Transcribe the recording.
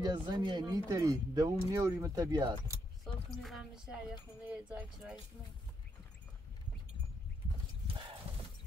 یه زنیه نیتری دووم نیوری من طبیعت. صبح می‌رم شهر یه خونه یه جای کرایه کنم.